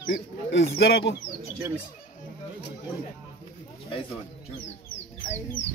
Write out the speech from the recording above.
Zita rako? James. Jason. Joseph.